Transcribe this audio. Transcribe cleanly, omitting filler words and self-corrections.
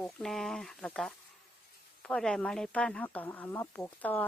ลูกแหน่ แล้วก็พอได้เมล็ดพันธุ์ เฮาก็เอามาปลูกต่อ